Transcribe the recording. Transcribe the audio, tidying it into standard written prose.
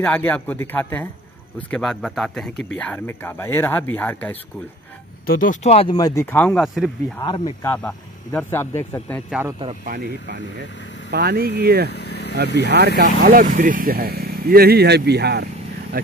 फिर आगे आपको दिखाते हैं, उसके बाद बताते हैं कि बिहार में का बा। ये रहा बिहार का स्कूल। तो दोस्तों आज मैं दिखाऊंगा सिर्फ बिहार में का बा। इधर से आप देख सकते हैं चारों तरफ पानी ही पानी है। पानी ये बिहार का अलग दृश्य है, यही है बिहार।